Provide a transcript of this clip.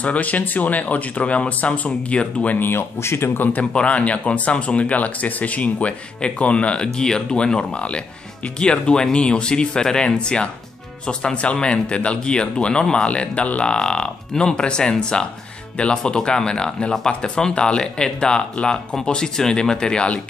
Recensione, oggi troviamo il Samsung Gear 2 Neo, uscito in contemporanea con Samsung Galaxy S5 e con Gear 2 normale. Il Gear 2 Neo si differenzia sostanzialmente dal Gear 2 normale dalla non presenza della fotocamera nella parte frontale e dalla composizione dei materiali.